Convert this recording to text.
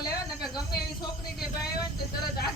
લેવા, નકર ગમે એવી છોકરી કે ભાઈ હોય ને તો તરત.